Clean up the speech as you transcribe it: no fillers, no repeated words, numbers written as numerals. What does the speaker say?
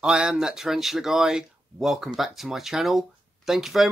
I am that Tarantula Guy. Welcome back to my channel. Thank you very